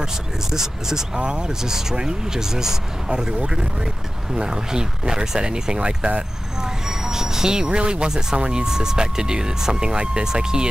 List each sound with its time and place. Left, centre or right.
0.0 s speech: centre
3.1 s speech: right